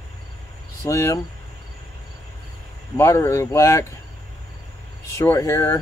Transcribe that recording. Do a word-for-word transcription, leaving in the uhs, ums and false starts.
Slim, moderately black, short hair.